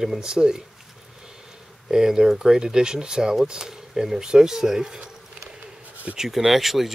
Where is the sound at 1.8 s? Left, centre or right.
Centre.